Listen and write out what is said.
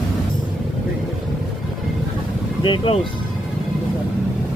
Okay, close.